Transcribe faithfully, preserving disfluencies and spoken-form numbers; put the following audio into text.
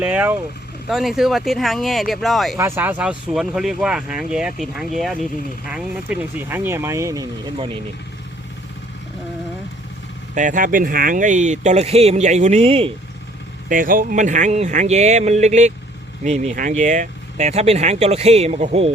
แล้ว ตอนนี้คือว่าติดหางแง่เรียบร้อย ภาษาชาวสวนเขาเรียกว่าหางแย้ติดหางแย้นี่นี่นี่หางมันเป็นอย่างสี่หางแย้ไหมนี่นี่เห็นบ่นี่นี่ เออ แต่ถ้าเป็นหางไอ้จระเข้มันใหญ่กว่านี้ แต่เขามันหางหางแย้มันเล็ก ๆ นี่นี่หางแย้แต่ถ้าเป็นหางจระเข้มันก็โห